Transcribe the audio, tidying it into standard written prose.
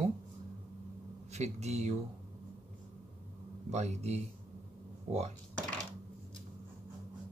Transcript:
في ال du by dy.